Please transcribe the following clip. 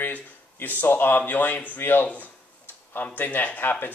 You saw the only real thing that happens.